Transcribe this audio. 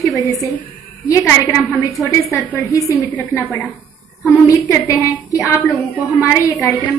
की वजह से ये कार्यक्रम हमें छोटे स्तर पर ही सीमित रखना पड़ा। हम उम्मीद करते हैं कि आप लोगों को हमारा ये कार्यक्रम।